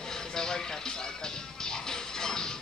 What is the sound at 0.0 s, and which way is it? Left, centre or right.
Music, centre.